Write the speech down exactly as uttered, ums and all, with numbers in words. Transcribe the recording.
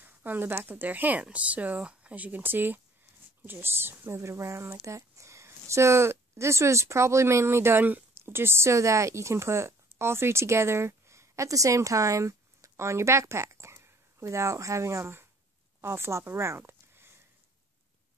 on the back of their hands. So as you can see, just move it around like that. So this was probably mainly done just so that you can put all three together at the same time on your backpack without having them all flop around.